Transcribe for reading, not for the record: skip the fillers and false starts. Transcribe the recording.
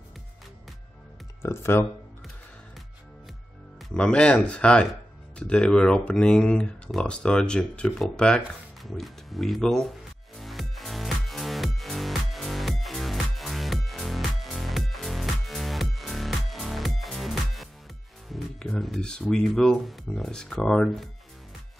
That fell. My man, hi. Today we're opening Lost Origin triple pack with Weavile. We got this Weavile, nice card.